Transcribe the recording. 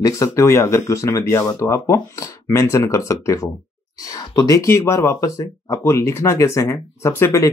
लिख सकते हो, या अगर क्वेश्चन में दिया हुआ तो आपको मेंशन कर सकते हो। तो देखिए एक बार वापस से आपको लिखना कैसे है। सबसे पहले।